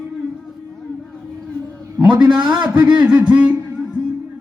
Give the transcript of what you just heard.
Medina থেকে এসেছি।